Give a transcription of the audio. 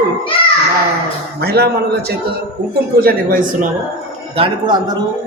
మా మహిళా మనుల చేత కుంకుమ పూజ నిర్వహిస్తున్నాము. దాన్ని కూడా అందరూ.